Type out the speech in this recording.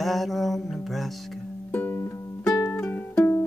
Rome, Nebraska.